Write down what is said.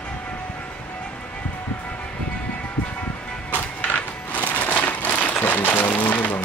Chọn cho những cái bằng.